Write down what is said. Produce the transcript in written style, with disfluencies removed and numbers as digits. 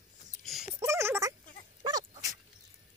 Gusto mo ano, buko? Bakit?